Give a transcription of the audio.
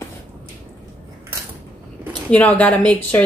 You know, gotta make sure.